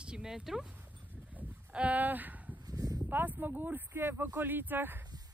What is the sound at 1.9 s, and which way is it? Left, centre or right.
Speech, right.